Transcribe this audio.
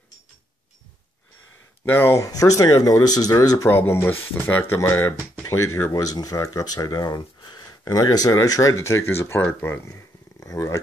Now, first thing I've noticed is there is a problem with the fact that my plate here was in fact upside down. And like I said, I tried to take these apart, but I